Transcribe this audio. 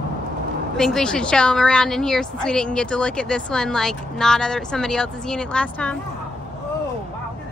Think we should show them around in here since we didn't get to look at this one, like not other somebody else's unit last time. Yeah. Oh, wow.